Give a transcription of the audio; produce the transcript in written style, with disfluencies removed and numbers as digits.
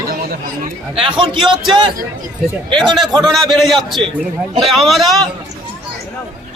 এখন কি হচ্ছে, এই ধরনের ঘটনা বেড়ে যাচ্ছে। তাই আমরা।